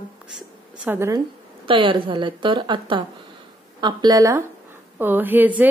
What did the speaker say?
साधारण तयार झालाय. तर आता आपल्याला हे जे